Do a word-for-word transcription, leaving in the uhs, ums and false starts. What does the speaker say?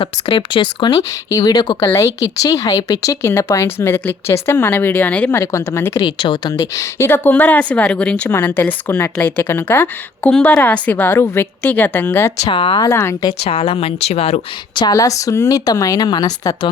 Subscribe చేసుకొని ఈ వీడియోకి ఒక లైక్ ఇచ్చి హైప్ ఇచ్చి కింద పాయింట్స్ మీద క్లిక్ చేస్తే మన వీడియో అనేది మరి కొంతమందికి రీచ్ అవుతుంది. ఇక కుంభరాశి వారి గురించి మనం తెలుసుకున్నట్లయితే కనుక కుంభరాశి వారు వ్యక్తిగతంగా చాలా అంటే చాలా మంచివారు, చాలా సున్నితమైన మనస్తత్వం.